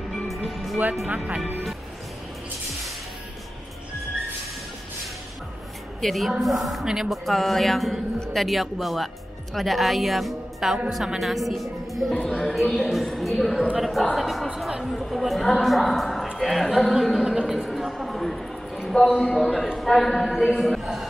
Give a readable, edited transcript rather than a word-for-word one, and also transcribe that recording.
Duduk buat makan. Jadi ini bekal yang tadi aku bawa. Ada ayam, tahu sama nasi. Ada pulsa, tapi pulsa nggak nunggu keluar gitu.